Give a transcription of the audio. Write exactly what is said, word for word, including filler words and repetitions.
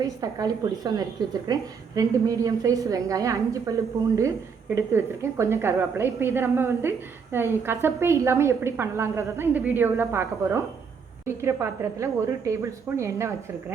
Size தக்காளி பொடிசாக நறுக்கி வச்சுருக்கிறேன். ரெண்டு மீடியம் சைஸ் வெங்காயம், அஞ்சு பல்லு பூண்டு எடுத்து வச்சுருக்கேன், கொஞ்சம் கருவேப்பிலை. இப்போ இதை நம்ம வந்து கசப்பே இல்லாமல் எப்படி பண்ணலாங்கிறத தான் இந்த வீடியோவில் பார்க்க போகிறோம். விற்கிற பாத்திரத்தில் ஒரு டேபிள் ஸ்பூன் எண்ணெய் வச்சுருக்கிறேன்.